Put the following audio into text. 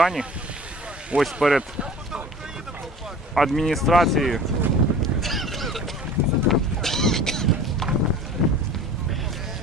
Ось перед адміністрацією.